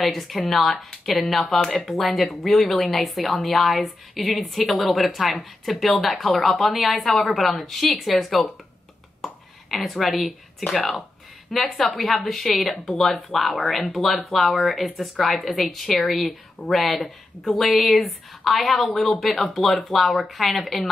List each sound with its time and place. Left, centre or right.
0.0 s a woman's voice: centre
1.6 s speech: centre
1.9 s a woman's voice: centre
9.2 s a sound: centre
11.5 s a woman's voice: centre